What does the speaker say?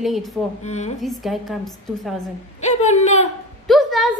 It for. This guy comes 2,000. Eh, banna. 2,000.